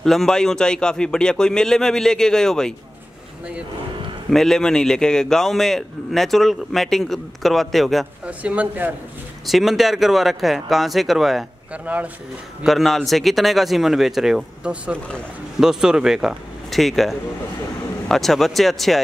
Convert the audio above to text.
लंबाई ऊंचाई काफ़ी बढ़िया। कोई मेले में भी लेके गए हो भाई? नहीं, मेले में नहीं लेके गए। गांव में नेचुरल मैटिंग करवाते हो क्या? सीमन तैयार है। सीमन तैयार करवा रखा है। कहाँ से करवाया है? करनाल से। करनाल से। कितने का सीमन बेच रहे हो? 200 रुपये। 200 रुपये का, ठीक है। अच्छा, बच्चे अच्छे आए।